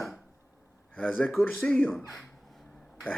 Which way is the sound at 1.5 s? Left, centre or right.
Centre.